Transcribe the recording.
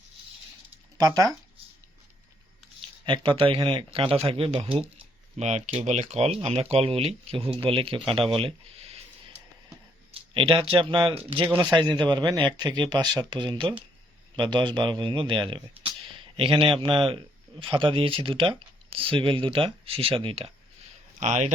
পাতা, এক পাতা এখানে কাঁটা থাকবে বা হুক, বা কেউ বলে কল, আমরা কল বলি, কেউ হুক বলে, কেউ কাঁটা বলে। এটা হচ্ছে আপনার যে কোনো সাইজ নিতে পারবেন, 1 থেকে 5-7 পর্যন্ত বা 10-12 পর্যন্ত দেওয়া যাবে। এখানে আপনার ফাতা দিয়েছি দুটা, সুইবেল দুটা, সীসা দুইটা। আর এটা।